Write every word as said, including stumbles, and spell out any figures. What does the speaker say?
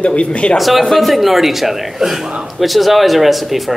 That we've made out of So we both nothing. ignored each other, Wow. which is always a recipe for